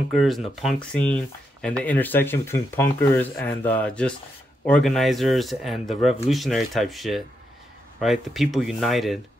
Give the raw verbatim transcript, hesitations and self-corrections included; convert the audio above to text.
Punkers and the punk scene and the intersection between punkers and uh, just organizers and the revolutionary type shit, right? The people united.